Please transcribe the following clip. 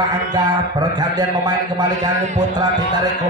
Angka pergantian pemain kembali kali Putra ditarik.